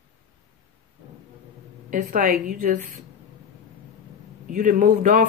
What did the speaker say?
It's like you done moved on.